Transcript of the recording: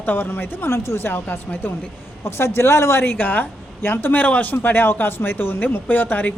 వాతావరణం అయితే మనం చూసే అవకాశం అయితే ఉంది. ఒకసారి జిల్లాల వారీగా ఎంత మేర వర్షం పడే అవకాశం అయితే ఉంది 30వ తారీఖు.